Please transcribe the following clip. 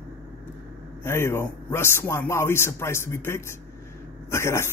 There you go. Russ Swan. Wow, he's surprised to be picked. Look at that.